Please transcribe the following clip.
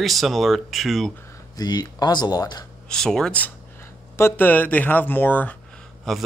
Very similar to the Ozelot swords, but they have more of